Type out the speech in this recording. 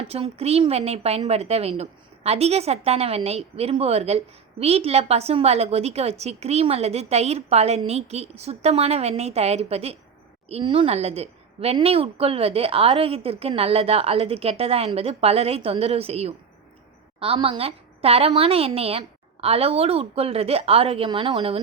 மற்றும் கிரீம் வெண்ணெய் பயன்படுத்த வேண்டும். அதிக சத்தான வெண்ணெய் விரும்புபவர்கள் வீட்டில் பசும்பாலை கொதிக்க வச்சு கிரீம் அல்லது தயிர் பாலை நீக்கி சுத்தமான வெண்ணெய் தயாரிப்பது இன்னும் நல்லது. வெண்ணெய் உட்கொள்வது ஆரோக்கியத்திற்கு நல்லதா அல்லது கெட்டதா என்பது பலரை தொந்தரவு செய்யும். ஆமாங்க, தரமான எண்ணெயை அளவோடு உட்கொள்வது ஆரோக்கியமான உணவுன்னு.